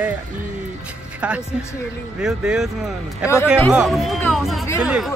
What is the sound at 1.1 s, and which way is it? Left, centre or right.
Speech, centre.